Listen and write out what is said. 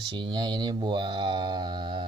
Fungsinya ini buat.